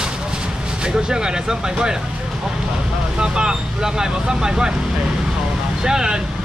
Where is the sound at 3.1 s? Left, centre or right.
Right.